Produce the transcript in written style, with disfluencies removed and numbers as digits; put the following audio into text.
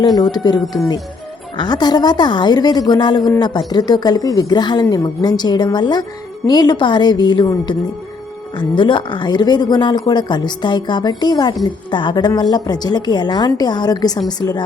లోతు పెరుగుతుంది. ఆ తర్వాత ఆయుర్వేద గుణాలు ఉన్న పత్రితో కలిపి విగ్రహాలను నిమగ్నం చేయడం వల్ల నీళ్లు పారే వీలు ఉంటుంది. అందులో ఆయుర్వేద గుణాలు కూడా కలుస్తాయి కాబట్టి వాటిని తాగడం వల్ల ప్రజలకి ఎలాంటి ఆరోగ్య సమస్యలు రావు.